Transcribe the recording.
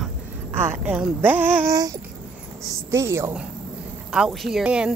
I am back still out here in